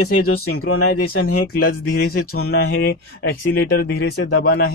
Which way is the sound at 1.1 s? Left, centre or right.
Left.